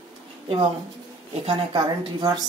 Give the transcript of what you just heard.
এবং এখানে current reverse.